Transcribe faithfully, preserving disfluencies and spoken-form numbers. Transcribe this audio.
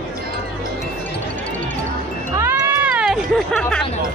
Hi!